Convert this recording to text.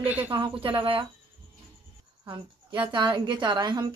लेके कहाँ को चला गया। हम क्या चाहेंगे, चाह रहे हैं हम।